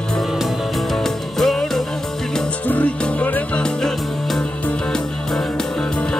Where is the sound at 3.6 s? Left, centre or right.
Centre.